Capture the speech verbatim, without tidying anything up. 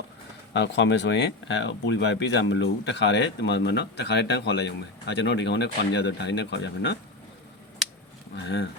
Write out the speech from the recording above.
အခွာမယ်ဆိုရင်အဲပူလီပါပေးစရာမလိုဘူးတခါတည်းဒီမှာနော်တခါတည်းတန်းခွာလိုက်ရုံပဲ။အဲကျွန်တော်ဒီကောင်နဲ့ခွာနေကြတော့ဒါလေးနဲ့ခွာပြမယ်နော်အဲ။